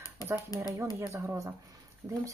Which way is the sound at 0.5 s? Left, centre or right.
Left.